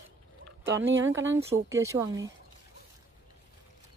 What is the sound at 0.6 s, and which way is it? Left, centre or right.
Speech, right.